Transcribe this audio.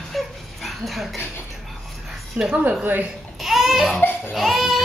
Nửa khóc nửa cười.